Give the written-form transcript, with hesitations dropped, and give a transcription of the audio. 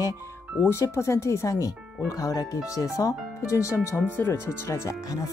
50% 이상이 올 가을학기 입시에서 표준시험 점수를 제출하지 않았습니다.